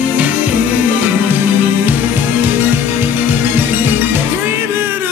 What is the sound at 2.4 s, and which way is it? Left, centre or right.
Music, right.